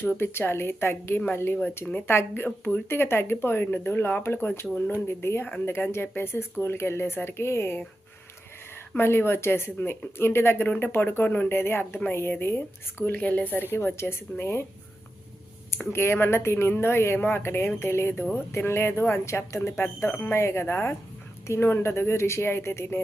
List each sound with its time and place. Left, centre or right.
0.0 s speech: left
9.0 s speech: left
15.9 s speech: left
19.7 s speech: left
20.3 s speech: left